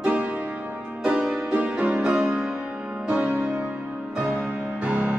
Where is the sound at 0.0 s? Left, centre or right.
Right.